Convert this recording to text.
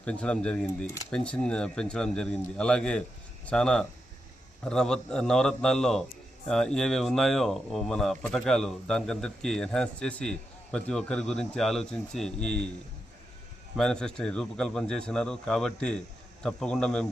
పెంచడం జరిగింది, పెన్షన్ పెంచడం జరిగింది. అలాగే చాలా నవరత్నాల్లో ఏవి ఉన్నాయో మన పథకాలు దానికంతటికీ ఎన్హాన్స్ చేసి ప్రతి ఒక్కరి గురించి ఆలోచించి ఈ మేనిఫెస్టో రూపకల్పన చేసినారు. కాబట్టి తప్పకుండా మేము.